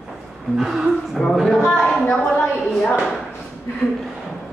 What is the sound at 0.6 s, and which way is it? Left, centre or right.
Speech, centre.